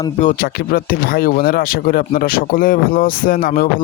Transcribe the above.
প্রিয় চাকরি প্রার্থী ভাই ও বোনেরা, আশা করি আপনারা সকলে ভালো আছেন, আমিও ভালো।